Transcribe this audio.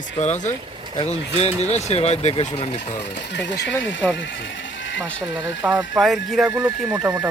করা আছে, এখন যে নিবে সে ভাই দেখে শুনে নিতে হবে। দেখে শুনে নিতে হবে। মাশাআল্লাহ ভাই, পায়ের গিরাগুলো কি মোটা মোটা।